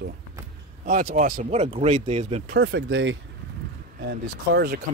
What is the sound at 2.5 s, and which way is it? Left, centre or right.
Speech, right.